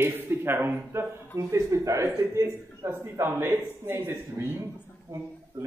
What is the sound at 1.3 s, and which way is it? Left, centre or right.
A man's voice, right.